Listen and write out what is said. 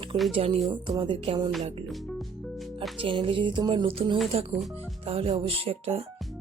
করে জানিও তোমাদের কেমন লাগলো। আর চ্যানেলে যদি তোমরা নতুন হয়ে থাকো তাহলে অবশ্যই একটা